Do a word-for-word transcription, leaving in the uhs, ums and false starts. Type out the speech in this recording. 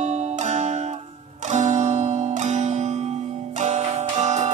(no speech)